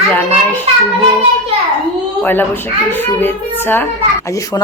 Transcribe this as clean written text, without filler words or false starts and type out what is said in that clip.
জানাই শুভ পয়লা বৈশাখের শুভেচ্ছা। আজ সোনা।